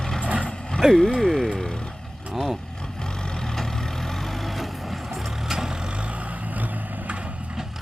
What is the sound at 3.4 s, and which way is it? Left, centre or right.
Vehicle, centre.